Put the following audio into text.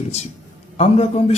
চলেছি। আমরা কম।